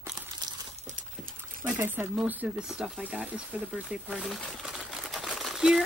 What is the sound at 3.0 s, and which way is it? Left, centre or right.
Speech, centre.